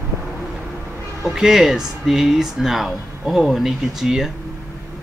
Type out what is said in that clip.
Okay, this now. អូនេះគឺជា។